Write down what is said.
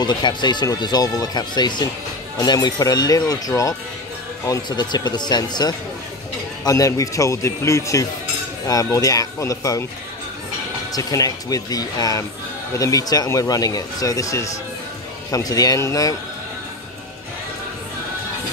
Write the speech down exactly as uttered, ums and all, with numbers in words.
The capsaicin or dissolve all the capsaicin, and then we put a little drop onto the tip of the sensor, and then we've told the Bluetooth um, or the app on the phone to connect with the um, with the meter, and we're running it. So this is come to the end now.